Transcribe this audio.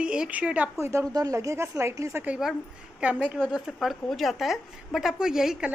एक शेड आपको इधर उधर लगेगा स्लाइटली सा, कई बार कैमरे की वजह से फ़र्क हो जाता है, बट आपको यही कलर।